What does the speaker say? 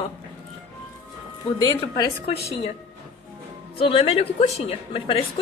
Por dentro parece coxinha. Só não é melhor que coxinha, mas parece coxinha.